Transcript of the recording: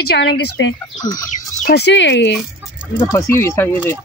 अचानक इस पे फंसी हुई है ये। ये तो फंसी हुई है ये।